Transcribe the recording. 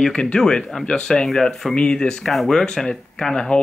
You can do it. I'm just saying that for me this kind of works and it kind of holds.